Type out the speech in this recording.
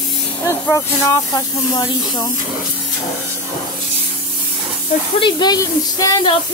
It was broken off by somebody, so it's pretty big. You can stand up.